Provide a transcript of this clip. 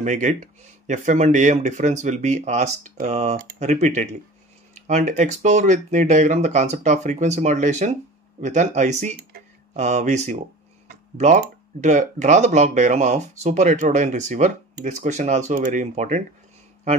May get FM and AM difference will be asked repeatedly. And explore with neat diagram the concept of frequency modulation with an IC VCO. Draw the block diagram of superheterodyne receiver. This question also very important. And